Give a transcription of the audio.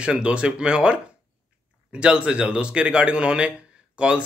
दो शिफ्ट में हो और जल्द से जल्द। उसके रिगार्डिंग उन्होंने कॉल।